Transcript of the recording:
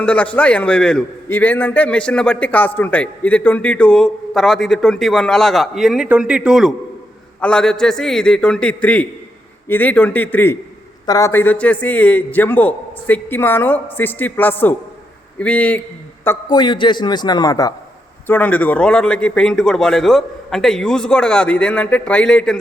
2,80,000. ఇవేంటంటే మిషన్ బట్టి కాస్ట్ ఉంటాయి. ఇది 22, తర్వాత ఇది 21, అలాగా ఇవన్నీ 22లు. అలా అది వచ్చేసి ఇది 23, ఇది 23. తర్వాత ఇది వచ్చేసి జంబో శక్తిమాను 60+. ఇవి తక్కువ యూజ్ చేసిన మిషన్ అనమాట. చూడండి, ఇదిగో రోలర్లకి పెయింట్ కూడా బాగాలేదు, అంటే యూజ్ కూడా కాదు. ఇదేంటంటే ట్రైల్ వేయటం.